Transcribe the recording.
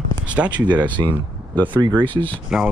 Statue that I seen, the Three Graces. Now,